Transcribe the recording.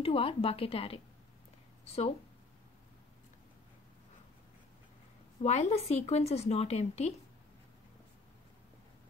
Into our bucket array. So while the sequence is not empty,